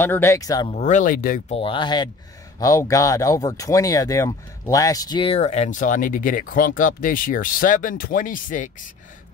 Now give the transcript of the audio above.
100X I'm really due for. I had, oh God, over 20 of them last year, and so I need to get it crunk up this year. 726.